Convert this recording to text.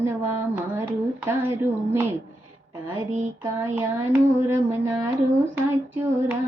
મનવા મારું તારું મેલ, તારી કાયાનો રમનારો સાચો.